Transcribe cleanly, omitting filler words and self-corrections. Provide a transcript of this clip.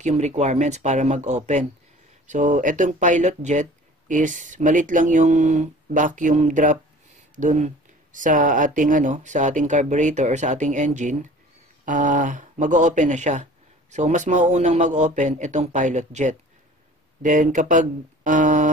Requirements para mag-open. So, itong pilot jet is maliit lang yung vacuum drop dun sa ating carburetor or sa ating engine, mag-open na siya. So, mas mauunang mag-open itong pilot jet. Then kapag